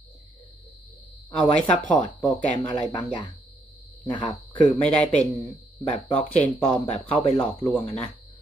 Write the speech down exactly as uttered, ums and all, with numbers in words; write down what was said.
เอาไว้ support โปรแกรมอะไรบางอย่าง นะครับ คือไม่ได้เป็นแบบบล็อกเชนปลอมแบบเข้าไปหลอกลวงนะ